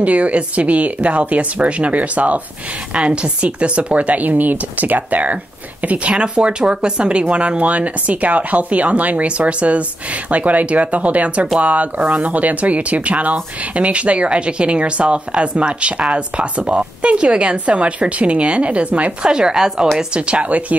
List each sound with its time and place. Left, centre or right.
0.0 s speech: right
2.9 s speech: right
6.1 s speech: right
19.2 s speech: centre
20.2 s speech: right